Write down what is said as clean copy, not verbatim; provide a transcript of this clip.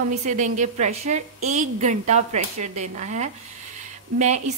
हम इसे देंगे प्रेशर, 1 घंटा प्रेशर देना है। मैं इस